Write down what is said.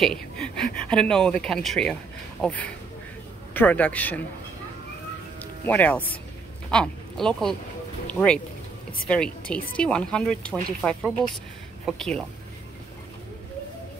I don't know the country of production. What else? Oh, local grape. It's very tasty, 125 rubles for kilo.